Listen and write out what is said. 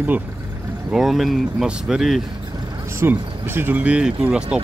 Government must very soon, bishi jaldi etu rasta.